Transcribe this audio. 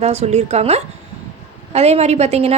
சொல்லியிருக்காங்க. அதே மாதிரி பார்த்தீங்கன்னா.